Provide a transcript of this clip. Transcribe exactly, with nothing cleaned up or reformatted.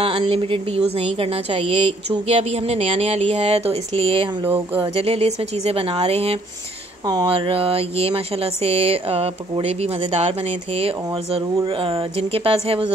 Unlimited भी use नहीं करना चाहिए। चूँकि अभी हमने नया नया लिया है तो इसलिए हम लोग जल्दी जल्दी इसमें चीज़ें बना रहे हैं। और ये माशाल्लाह से पकौड़े भी मज़ेदार बने थे और ज़रूर जिनके पास है वो।